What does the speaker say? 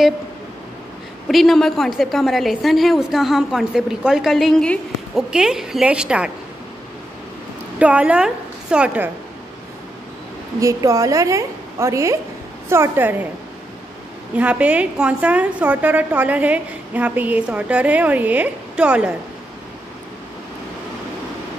Pre number concept का हमारा lesson है, उसका हम कॉन्सेप्ट रिकॉल कर लेंगे। Okay, let's start. Taller, shorter. ये टॉलर है और ये शॉर्टर है। यहाँ पे कौन सा शॉर्टर और टॉलर है? यहाँ पे ये शॉर्टर है और ये टॉलर।